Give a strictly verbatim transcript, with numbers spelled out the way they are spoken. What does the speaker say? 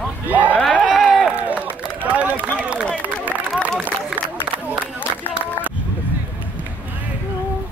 Geiler Keeper!